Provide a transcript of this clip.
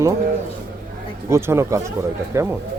গোছানো কাজ করা এটা, কেমন?